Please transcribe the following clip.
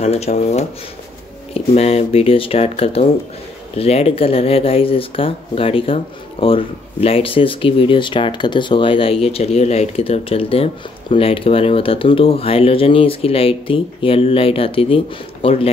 दिखाना चाहूँगा। मैं वीडियो स्टार्ट करता हूँ। रेड कलर है गाइस इसका गाड़ी का, और लाइट से इसकी वीडियो स्टार्ट करते हैं। सो गाइस आइए चलिए लाइट की तरफ चलते हैं। मैं लाइट के बारे में बताता हूँ। तो हाइलोजन ही इसकी लाइट थी, येलो लाइट आती थी और।